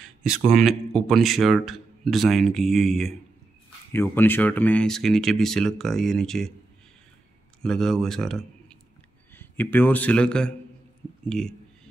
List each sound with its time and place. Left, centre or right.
0.5 s speech: centre
7.6 s speech: centre
11.2 s a sound: centre